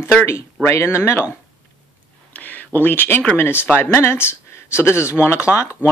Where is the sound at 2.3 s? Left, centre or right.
Left.